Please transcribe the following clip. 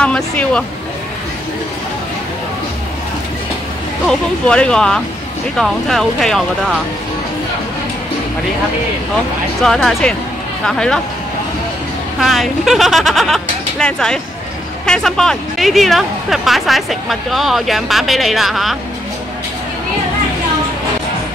咁嘅燒啊，都好豐富啊！呢個啊，呢檔真係 OK 啊，我覺得嚇。好，再睇下先。嗱係咯，係靚仔，handsome boy 呢啲啦，都係擺晒食物嗰個樣板俾你啦嚇。